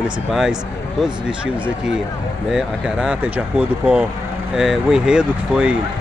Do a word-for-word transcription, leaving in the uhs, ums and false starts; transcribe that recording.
Municipais, todos vestidos aqui, né, a caráter, de acordo com é, o enredo que foi.